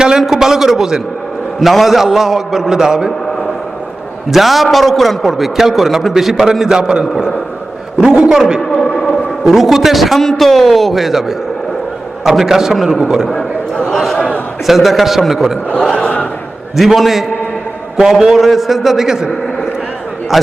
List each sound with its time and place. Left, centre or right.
0.2 s a man's voice: centre
4.3 s a man's voice: centre
9.0 s a man's voice: centre
13.8 s a sound: centre
14.7 s a man's voice: centre
15.9 s a sound: centre
16.7 s a man's voice: centre
20.3 s a man's voice: centre